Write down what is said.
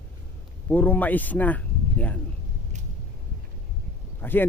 Puro mais na. Yan. Kasi